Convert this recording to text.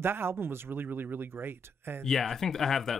That album was really, really, really great. And yeah, I think I have that.